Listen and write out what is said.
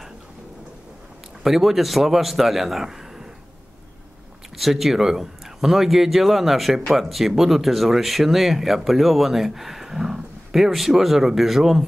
Приводит слова Сталина. Цитирую. «Многие дела нашей партии будут извращены и оплеваны, прежде всего за рубежом.